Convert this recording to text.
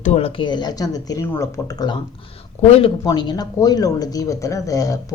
விளக்கு எதுலையாச்சும் அந்த திருநூலை போட்டுக்கலாம். கோயிலுக்கு போனீங்கன்னா கோயிலில் உள்ள தீபத்தில் அதை.